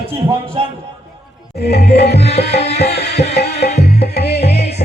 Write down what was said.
Function.